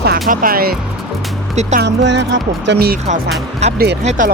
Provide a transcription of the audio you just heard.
ฝากเข้าไป ติดตามด้วยนะครับผมจะมีข่าวสารอัปเดตให้ตลอด